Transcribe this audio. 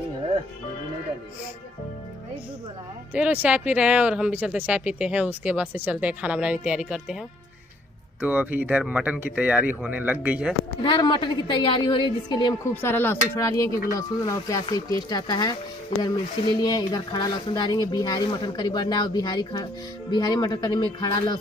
तो ये लोग चाय पी रहे हैं और हम भी चलते चाय पीते हैं, उसके बाद से चलते हैं खाना बनाने की तैयारी करते हैं। तो अभी इधर मटन की तैयारी होने लग गई है। इधर मटन की तैयारी हो रही है, जिसके लिए हम खूब सारा लहसुन छुड़ा लिए हैं, क्योंकि लहसुन और प्याज से ही टेस्ट आता है। इधर मिर्ची ले लिए हैं, इधर खड़ा लहसुन डालेंगे। बिहारी मटन करी बनना है और बिहारी मटन करी में खड़ा लहसुन।